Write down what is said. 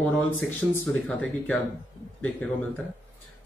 Overall sections में दिखाते हैं कि क्या देखने को मिलता है।